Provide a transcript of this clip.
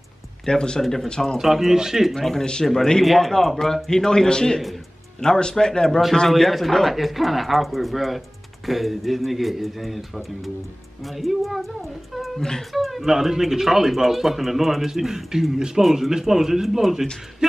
Definitely set a different tone. Talking his shit, man. Talking his shit, bro. Then he walked off, bro. He know he the shit. And I respect that, bro. Charlie, it's kind of awkward, bro. Cause this nigga is in his fucking booth. Like, he walked off. No, this nigga Charlie about fucking annoying this shit. Dude, explosion, explosion, explosion.